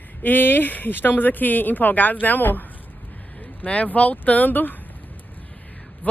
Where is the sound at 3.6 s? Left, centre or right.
Left.